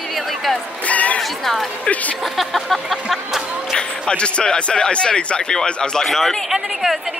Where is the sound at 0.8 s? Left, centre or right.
Left.